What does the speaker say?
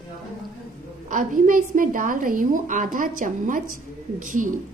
अभी मैं इसमें डाल रही हूँ आधा चम्मच घी।